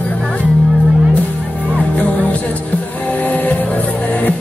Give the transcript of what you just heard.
Yours it's like a flame.